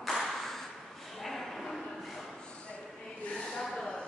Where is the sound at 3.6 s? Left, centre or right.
Centre.